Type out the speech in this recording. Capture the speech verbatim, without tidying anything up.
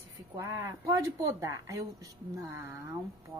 Ficou, ah, pode podar. Aí eu, não pode.